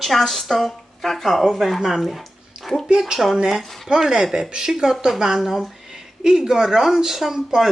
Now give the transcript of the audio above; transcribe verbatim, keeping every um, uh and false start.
Ciasto kakaowe mamy upieczone, polewę przygotowaną i gorącą polewę.